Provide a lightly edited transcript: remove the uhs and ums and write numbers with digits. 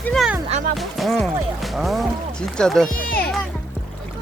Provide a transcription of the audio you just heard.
하지만 아마 못 거예요. 아, 진짜 너.